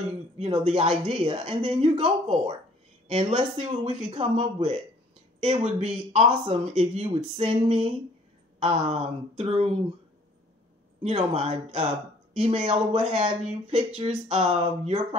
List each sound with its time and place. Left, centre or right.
0.4 s speech: right
5.8 s speech: right
11.0 s speech: right